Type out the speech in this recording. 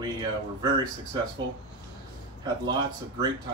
We were very successful, had lots of great